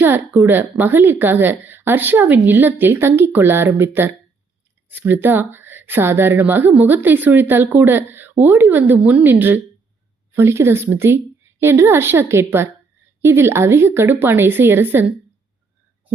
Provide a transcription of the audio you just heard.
கூட மகளிர்க்காக அர்ஷாவின் இல்லத்தில் தங்கிக் கொள்ள ஆரம்பித்தார். ஸ்மிருதா சாதாரணமாக முகத்தை சுழித்தால் கூட ஓடி வந்து முன் நின்று, வலிக்குதா ஸ்மிருதி என்று ஹர்ஷா கேட்பார். இதில் அதிக கடுப்பான இசையரசன்,